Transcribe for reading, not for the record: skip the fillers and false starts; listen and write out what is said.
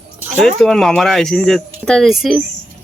এই তোমার মামারা আইসিন যে। তা দিছি।